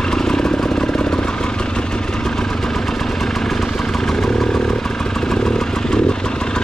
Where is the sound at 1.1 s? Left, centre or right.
Left.